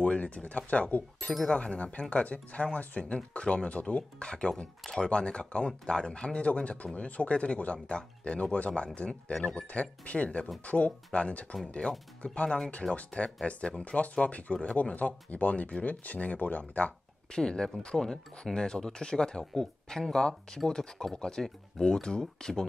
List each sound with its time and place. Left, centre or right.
0.0 s speech: left
17.3 s speech: centre